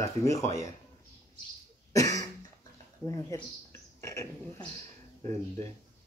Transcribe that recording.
ฝีมือข่อยอะ เฮ็ด เออเด้อ